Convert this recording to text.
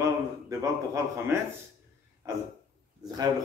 בבל תאכל חמץ, אז זה חייב.